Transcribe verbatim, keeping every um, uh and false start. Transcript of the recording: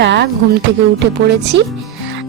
ঘুম থেকে উঠে পড়েছি।